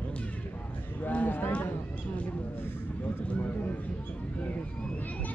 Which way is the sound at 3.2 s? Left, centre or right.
Left.